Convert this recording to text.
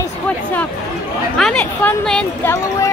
What's up? I'm at Funland, Delaware.